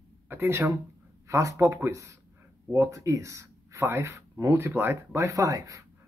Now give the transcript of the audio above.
Attention! Fast pop quiz. What is 5 multiplied by 5?